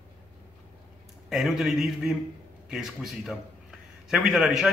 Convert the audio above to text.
È inutile dirvi che è squisita. Seguite la ricetta.